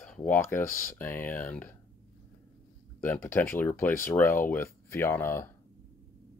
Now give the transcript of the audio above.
Wakas, and then potentially replace Zarel with Fianna.